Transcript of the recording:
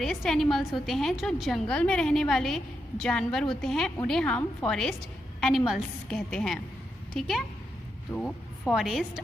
Forest animals होते हैं जो जंगल में रहने वाले जानवर होते हैं, उन्हें हम फॉरेस्ट एनिमल्स कहते हैं। ठीक है, तो फॉरेस्ट।